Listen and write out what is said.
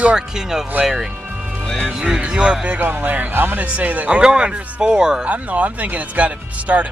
You are king of layering. You are big on layering. I'm going to say that I'm going 4. I'm thinking it's got to start at